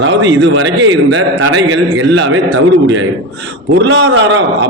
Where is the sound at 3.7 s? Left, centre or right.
Right.